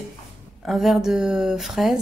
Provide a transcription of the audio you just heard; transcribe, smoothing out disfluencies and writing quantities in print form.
Un verre de fraise.